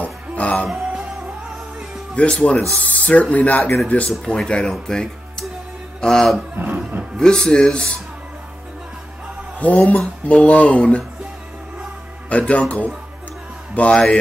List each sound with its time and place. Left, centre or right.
0.0 s music: left
2.1 s a man's voice: centre
6.5 s speech: right
7.2 s a man's voice: centre
9.6 s speech: left
12.3 s speech: left